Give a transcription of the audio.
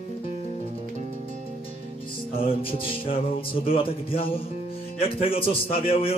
I stałem przed ścianą, co była tak biała, jak tego, co stawiał ją.